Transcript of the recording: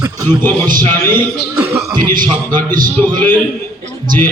রূপ গোস্বামী তিনি স্বপ্নাদিষ্ট হলেন যে।